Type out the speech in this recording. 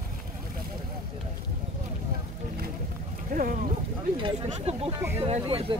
Інваліди.